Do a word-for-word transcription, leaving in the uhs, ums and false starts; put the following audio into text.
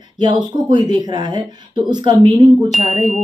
या उसको कोई देख रहा है तो उसका मीनिंग कुछ आ रहा है वो।